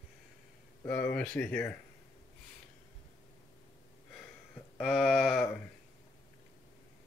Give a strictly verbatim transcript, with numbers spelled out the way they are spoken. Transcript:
Uh, let me see here. Uh,